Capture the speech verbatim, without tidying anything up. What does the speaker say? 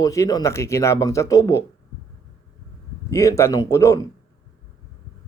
Sino nakikinabang sa tubo? Yun yung tanong ko doon.